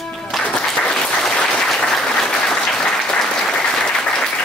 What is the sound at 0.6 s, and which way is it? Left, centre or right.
Applause, centre.